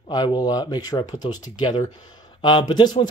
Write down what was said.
I will make sure I put those together. But this one's